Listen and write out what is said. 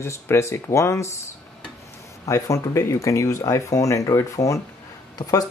Just press it once. iPhone today, you can use iPhone, Android phone. The first